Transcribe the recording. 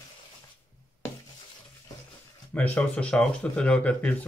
Maišau su šaukštu, todėl kad pilsiu.